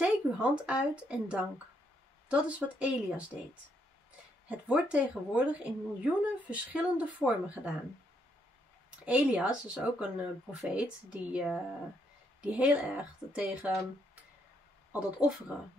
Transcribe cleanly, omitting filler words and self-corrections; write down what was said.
Steek uw hand uit en dank. Dat is wat Elias deed. Het wordt tegenwoordig in miljoenen verschillende vormen gedaan. Elias is ook een profeet die heel erg tegen al dat offeren.